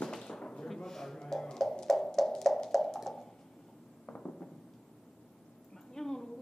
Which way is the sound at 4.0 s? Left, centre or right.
Left.